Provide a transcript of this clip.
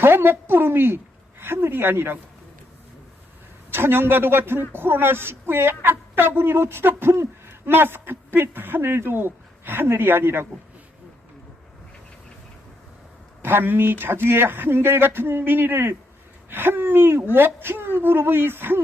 저 먹구름이 하늘이 아니라고. 천연과도 같은 코로나19의 악다구니로 뒤덮은 마스크빛 하늘도 하늘이 아니라고. 반미 자주의 한결같은 민의를 한미 워킹그룹의